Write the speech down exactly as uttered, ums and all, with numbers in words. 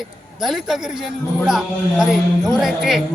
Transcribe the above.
దళిత గిరిజనులు కూడా మరి ఎవరైతే.